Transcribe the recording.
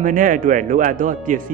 မနက်အတွက်လိုအပ်သောပစ္စည